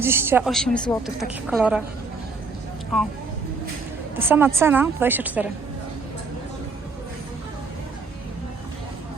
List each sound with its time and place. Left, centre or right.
0.0 s a woman's voice: centre
4.2 s a woman's voice: centre